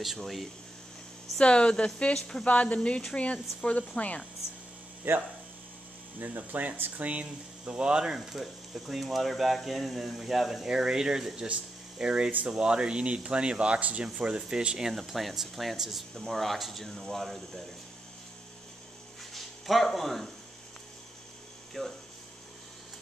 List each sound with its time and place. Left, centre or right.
0.2 s speech: centre
1.4 s a woman's voice: centre
2.4 s a woman's voice: left
5.1 s speech: right; by 14.9 s centre
14.9 s speech: centre
19.3 s a sound: centre
21.8 s speech: centre